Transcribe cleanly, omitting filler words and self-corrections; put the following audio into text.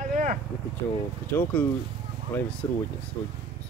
នេះកញ្ជោកញ្ជោគឺកន្លែងវាស្រួចស្រួច។